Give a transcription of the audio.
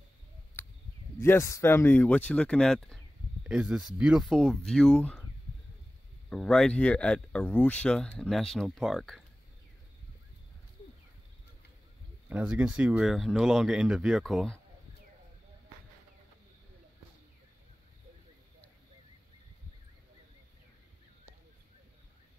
Yes, family, what you're looking at is this beautiful view right here at Arusha National Park. And as you can see, we're no longer in the vehicle.